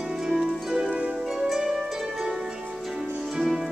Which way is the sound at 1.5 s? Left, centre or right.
Centre.